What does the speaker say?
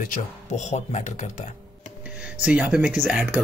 बहुत मैटर करता है। सो यहाँ पे मैं एक चीज़ ऐड कर।